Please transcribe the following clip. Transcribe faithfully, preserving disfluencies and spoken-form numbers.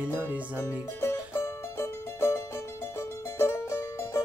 Melhores amigos.